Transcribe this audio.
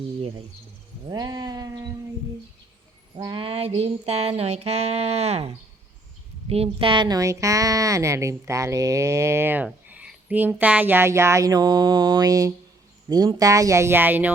ว้าย ว้าย ลืมตาหน่อยค่ะ ลืมตาหน่อยค่ะ น่ะ ลืมตาแล้ว ลืมตาใหญ่ๆ หน่อย ลืมตาใหญ่ๆ หน่